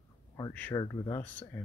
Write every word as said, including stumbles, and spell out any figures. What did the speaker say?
aren't shared with us, and